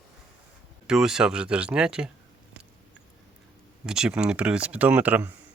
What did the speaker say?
Півося вже теж зняті. Відчіплений привід спідометра.